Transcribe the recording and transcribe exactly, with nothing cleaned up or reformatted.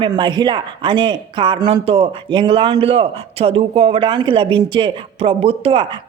మహిళ అనే కారణంతో ఇంగ్లాండులో చదువుకోవడానికి లభించే ప్రభుత్వ.